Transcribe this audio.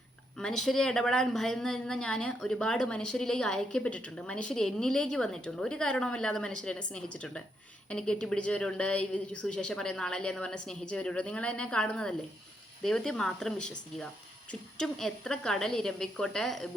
മനുഷ്യരെ ഇടപെടാൻ ഭയന്നിരുന്ന ഞാൻ ഒരുപാട് മനുഷ്യരിലേക്ക് അയക്കപ്പെട്ടിട്ടുണ്ട്. മനുഷ്യർ എന്നിലേക്ക് വന്നിട്ടുണ്ട്. ഒരു കാരണവുമില്ലാതെ മനുഷ്യരെന്നെ സ്നേഹിച്ചിട്ടുണ്ട്. എന്നെ കെട്ടിപ്പിടിച്ചവരുണ്ട്, ഈ സുവിശേഷം പറയുന്ന ആളല്ലേ എന്ന് പറഞ്ഞ് സ്നേഹിച്ചവരുണ്ട്. നിങ്ങളെന്നെ കാണുന്നതല്ലേ? ദൈവത്തെ മാത്രം വിശ്വസിക്കുക. ചുറ്റും എത്ര കടൽ ഇരമ്പിക്കോട്ടെ.